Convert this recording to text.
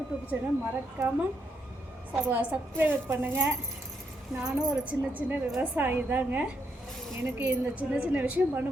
YouTube channel மறக்காமல் subscriber பண்ணுங்கள். நானும் ஒரு சின்ன சின்ன விவசாயி தாங்க. எனக்கு இந்த சின்ன சின்ன விஷயம் பண்ணும்.